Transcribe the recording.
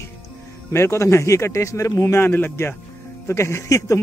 मेरे को तो मैगी का टेस्ट मेरे मुंह में आने लग गया। तो क्या कह रही है तुम।